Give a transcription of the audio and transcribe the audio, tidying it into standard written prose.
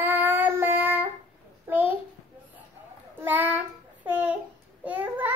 Ma, mi, ma, fe.